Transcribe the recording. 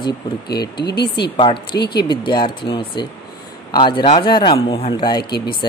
गाजीपुर के TDC part 3 के विद्यार्थियों से आज राजा राम मोहन राय के विषय।